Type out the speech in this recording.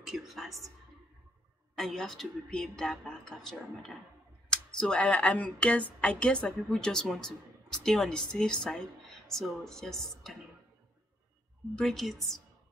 Your fast, and you have to repay that back after Ramadan. So I guess that people just want to stay on the safe side, so just kind of break it.